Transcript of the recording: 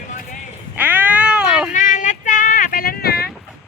อ้าว นานแล้วจ้า ไปแล้วนะ